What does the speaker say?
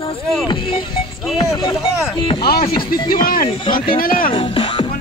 Ah, 6:51. Konti na lang.